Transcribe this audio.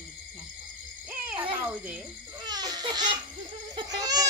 Ê, atâo dih.